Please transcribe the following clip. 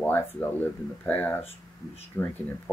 Life that I lived in the past, just drinking and